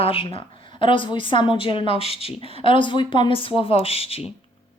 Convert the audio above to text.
Ważna. Rozwój samodzielności, rozwój pomysłowości.